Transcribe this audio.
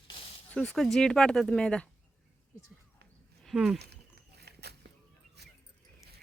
చూసుకో, జీడి పడుతుంది మీద.